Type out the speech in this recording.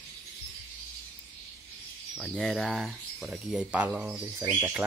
Bañeras, por aquí hay palos de diferentes clases.